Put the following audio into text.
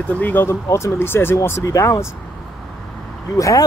The league ultimately says it wants to be balanced. You have